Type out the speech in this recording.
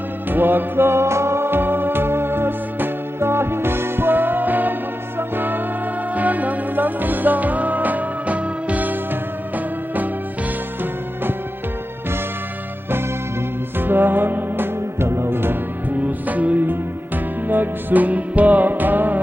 Wagas, kahit pa magsanga ng landas. Minsan dalawang puso'y nagsumpaan.